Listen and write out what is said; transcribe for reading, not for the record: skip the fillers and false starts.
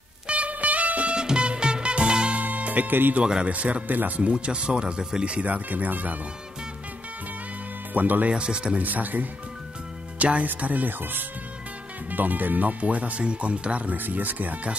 He querido agradecerte las muchas horas de felicidad que me has dado. Cuando leas este mensaje, ya estaré lejos, donde no puedas encontrarme si es que acaso.